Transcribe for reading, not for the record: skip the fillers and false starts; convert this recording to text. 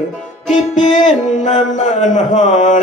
Keep you in my mind, my heart.